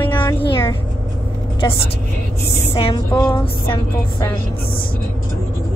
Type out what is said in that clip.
On here? Just simple, simple friends.